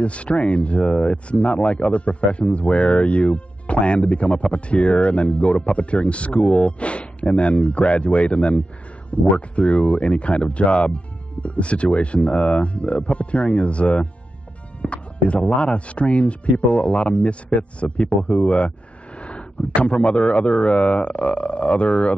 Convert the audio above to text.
Is strange. It's not like other professions where you plan to become a puppeteer and then go to puppeteering school and then graduate and then work through any kind of job situation. Puppeteering is a lot of strange people, a lot of misfits, of people who come from other.